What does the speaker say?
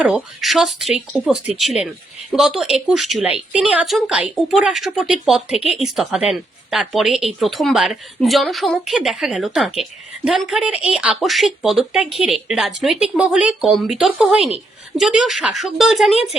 সস্ত্রীক উপস্থিত ছিলেন। গত 21 জুলাই তিনি আচমকাই উপরাষ্ট্রপতির পদ থেকে ইস্তফা দেন। তারপরে এই প্রথমবার জনসমক্ষে দেখা গেল তাঁকে। ধনখড়ের এই আকস্মিক পদত্যাগ ঘিরে রাজনৈতিক মহলে কম বিতর্ক হয়নি। যদিও শাসক দল জানিয়েছে,